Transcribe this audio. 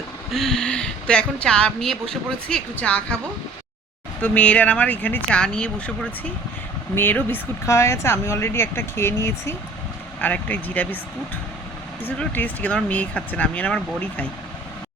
তো এখন চা নিয়ে বসে পড়েছি, একটু চা খাবো। তো মেয়ের আর আমার এখানে চা নিয়ে বসে পড়েছি। মেয়েরও বিস্কুট খাওয়া গেছে, আমি অলরেডি একটা খেয়ে নিয়েছি, আর একটা জিরা বিস্কুট। বিস্কুটগুলো টেস্টি, কিন্তু আমার মেয়ে খাচ্ছে না, আমি আর আমার বরই খাই।